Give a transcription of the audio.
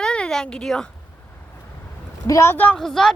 Neden gidiyor? Birazdan kızlar.